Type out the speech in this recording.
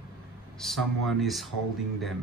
Someone is holding them.